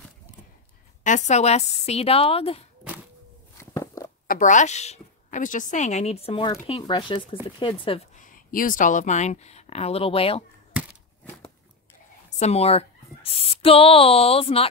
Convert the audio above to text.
SOS Sea Dog. A brush. I was just saying I need some more paint brushes because the kids have used all of mine. A little whale. Some more skulls, not